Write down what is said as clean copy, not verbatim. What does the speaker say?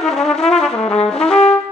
(no speech)